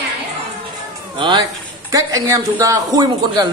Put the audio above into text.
Đấy, cách anh em chúng ta khui một con gà.